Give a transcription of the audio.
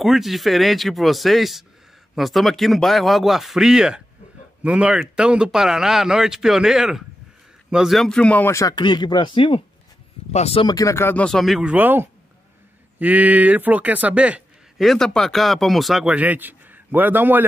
curto e diferente aqui pra vocês. Nós estamos aqui no bairro Água Fria, no nortão do Paraná, norte pioneiro. Nós viemos filmar uma chacrinha aqui pra cima. Passamos aqui na casa do nosso amigo João. E ele falou, quer saber? Entra pra cá pra almoçar com a gente. Agora dá uma olhada.